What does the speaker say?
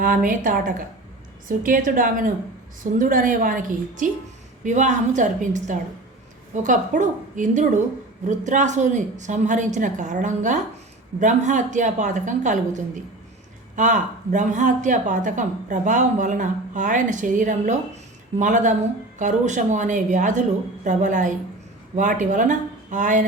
ఆమె తాటక. సుకేతుడామెను సుందుడనే వానికి ఇచ్చి వివాహము జరిపించుతాడు. ఒకప్పుడు ఇంద్రుడు వృత్రాసురుని సంహరించిన కారణంగా బ్రహ్మహత్యా పాతకం కలుగుతుంది. ఆ బ్రహ్మహత్యా పాతకం ప్రభావం వలన ఆయన శరీరంలో మలదము, కరుషము అనే వ్యాధులు ప్రబలాయి. వాటి వలన ఆయన